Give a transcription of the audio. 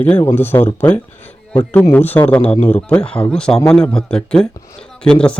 1,000 ರೂಪಾಯಿ, ಒಟ್ಟು 3,400 ರೂಪಾಯಿ ಹಾಗೂ ಸಾಮಾನ್ಯ ಭತ್ಯಕ್ಕೆ ಕೇಂದ್ರ.